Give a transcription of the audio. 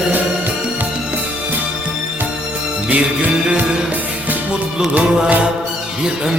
Bir günlük mutluluğa bir ömür.